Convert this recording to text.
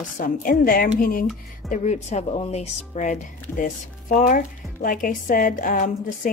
Some in there, meaning the roots have only spread this far. Like I said, the same.